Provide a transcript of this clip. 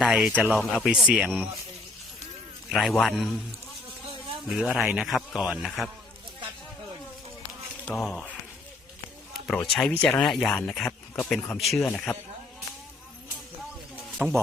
ใดจะลองเอาไปเสี่ยง รายวัน หรืออะไรนะครับก่อนนะครับ ก็ โปรดใช้วิจารณญาณนะครับ ก็เป็นความเชื่อนะครับ ต้องบอก